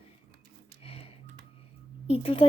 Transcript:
I tutaj.